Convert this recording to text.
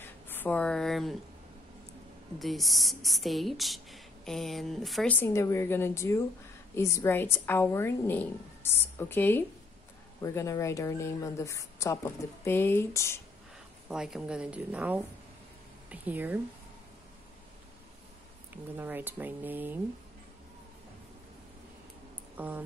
for this stage. And the first thing that we're gonna do is write our names, okay? We're gonna write our name on the top of the page, like I'm gonna do now. Here, I'm gonna write my name on.